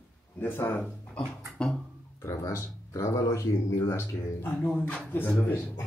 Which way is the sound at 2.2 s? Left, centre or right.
Left.